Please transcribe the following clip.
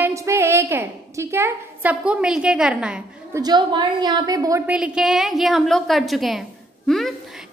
Bench पे एक है, ठीक है, सबको मिलके करना है। तो जो वर्ण यहाँ पे बोर्ड पे लिखे हैं ये हम लोग कर चुके हैं।